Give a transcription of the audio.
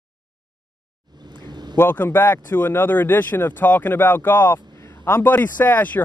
Welcome back to another edition of Talking About Golf. I'm Buddy Sass, your